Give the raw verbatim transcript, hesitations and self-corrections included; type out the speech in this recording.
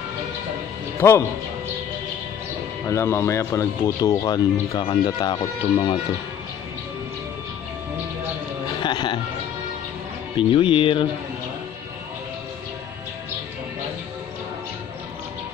Pom! Wala, mamaya pa nagputukan, magkakanda takot tong mga to. Happy New Year!